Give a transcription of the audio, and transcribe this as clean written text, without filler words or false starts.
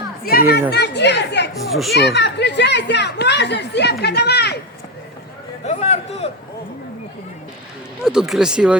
Тренер с ДЮСШОР. Сева, включайся! Можешь, Севка, давай! Ну, тут красиво.